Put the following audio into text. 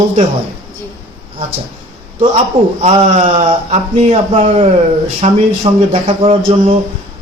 বলতে হয়। জি। আচ্ছা, তো আপু, আপনি আপনার স্বামীর সঙ্গে দেখা করার জন্য